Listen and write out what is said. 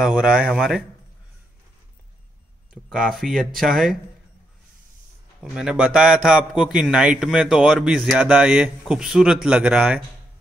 हो रहा है हमारे, तो काफ़ी अच्छा है। तो मैंने बताया था आपको कि नाइट में तो और भी ज़्यादा ये खूबसूरत लग रहा है।